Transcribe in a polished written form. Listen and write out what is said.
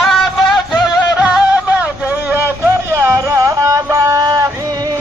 Jaya Rama Jaya Jaya Rama.